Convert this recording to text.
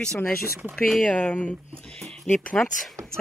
On a juste coupé les pointes.